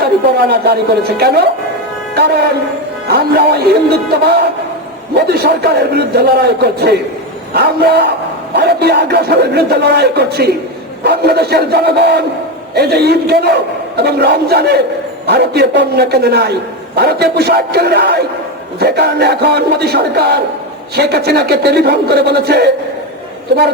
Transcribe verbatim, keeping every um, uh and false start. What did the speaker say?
পরোয়ানা জারি করেছে। কেন? কারণ আমরা ওই হিন্দুত্ববাদ মোদী সরকারের বিরুদ্ধে লড়াই করছি, আমরা ভারতীয় আগ্রাসনের বিরুদ্ধে লড়াই করছি। বাংলাদেশের জনগণ এই যে ঈদ গেল এবং রমজানে ভারতীয় পণ্য কেনে নাই, ভারতীয় পোশাক কেনে নাই, যে কারণে এখন মোদী সরকার শেখ হাসিনাকে টেলিফোন করে বলেছে তোমার।